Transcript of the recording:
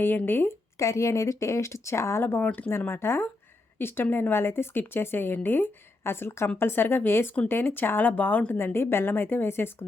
వేయండి. కర్రీ అనేది టేస్ట్ చాలా బాగుంటుంది అనమాట. ఇష్టం లేని వాళ్ళైతే స్కిప్ చేసేయండి. అసలు కంపల్సరిగా వేసుకుంటేనే చాలా బాగుంటుందండి. బెల్లం అయితే వేసేసుకుందాం.